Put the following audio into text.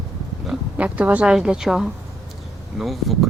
Да. Як ти вважаєш, для чого? Ну, в